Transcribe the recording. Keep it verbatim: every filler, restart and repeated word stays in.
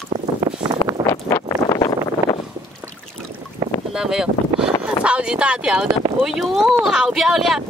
看到没有？超级大条的，哎呦，好漂亮！